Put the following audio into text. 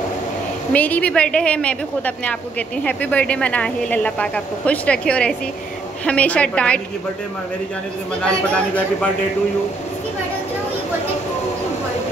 मेरी भी बर्थडे है, मैं भी खुद अपने आप को कहती हूँ हैप्पी बर्थडे मनाहिल, अल्लाह पाक आपको खुश रखे और ऐसी हमेशा डाइट की बर्थडे मेरी जानिब से मनाहिल पठानी को happy birthday to you.